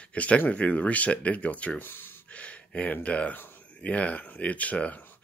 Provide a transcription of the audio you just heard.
Because technically the reset did go through. And yeah, it's.